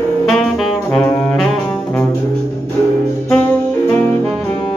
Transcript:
(no speech)